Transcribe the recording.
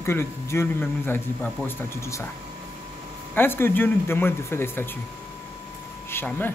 Que le Dieu lui-même nous a dit par rapport aux statues, tout ça. Est-ce que Dieu nous demande de faire des statues? Jamais.